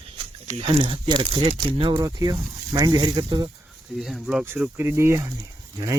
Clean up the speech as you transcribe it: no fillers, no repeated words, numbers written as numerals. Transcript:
એટલે અને અત્યારે ઘરેથી નવરો થયો, માંડવી હારી કરતો હતો, તો બ્લોગ શરૂ કરી દઈએ અને જણાવી.